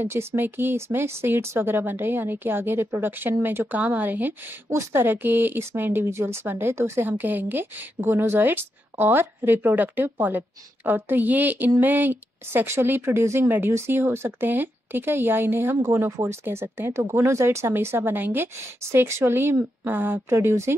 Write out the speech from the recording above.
जिसमें कि इसमें सीड्स वगैरह बन रहे हैं, यानी कि आगे रिप्रोडक्शन में जो काम आ रहे हैं उस तरह के इसमें इंडिविजुअल्स बन रहे हैं, तो उसे हम कहेंगे गोनोजॉइड्स और रिप्रोडक्टिव पॉलिप। और तो ये इनमें sexually producing medusae हो सकते हैं, ठीक है, या इन्हें हम गोनोफोर्स कह सकते हैं। तो गोनोजॉइड्स हमेशा बनाएंगे सेक्सुअली प्रोड्यूसिंग।